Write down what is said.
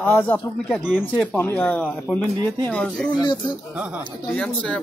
आज आप लोग ने क्या डीएम से अपॉइंटमेंट लिए थे? और लिए थे। डीएम से।